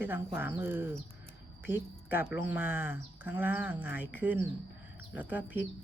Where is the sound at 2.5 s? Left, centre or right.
Centre.